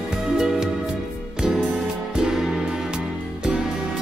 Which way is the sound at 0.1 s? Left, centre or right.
Centre.